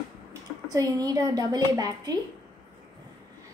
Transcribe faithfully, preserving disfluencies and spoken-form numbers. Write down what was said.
So you need a double A battery.